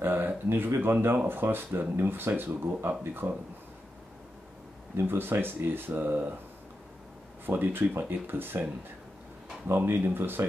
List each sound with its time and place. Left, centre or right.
0.0 s a sound: right
1.0 s speech: right
4.9 s speech: right
7.4 s speech: right
9.7 s speech: right